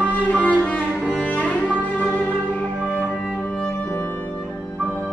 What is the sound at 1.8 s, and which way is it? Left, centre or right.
Music, left.